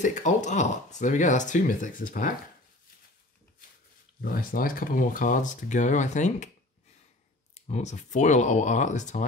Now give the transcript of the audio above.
Mythic alt art. So there we go. That's two mythics this pack. Nice, nice. Couple more cards to go, I think. Oh, it's a foil alt art this time.